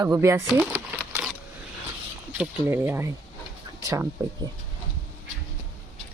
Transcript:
गोबी अशी तुटलेली आहे छानपैकी.